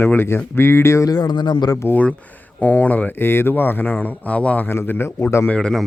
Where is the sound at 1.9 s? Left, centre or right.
Left.